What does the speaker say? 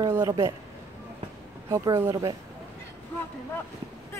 A little bit. Help her a little bit. Prop him up.